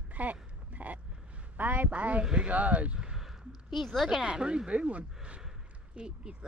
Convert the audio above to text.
Pet, pet. Bye bye. Big eyes. He's looking at me. Pretty big one. He's